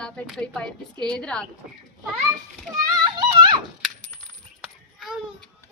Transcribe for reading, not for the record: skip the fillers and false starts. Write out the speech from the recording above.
పెట్టుకో, ఈ 5 రూపీస్కి ఏది రాదు.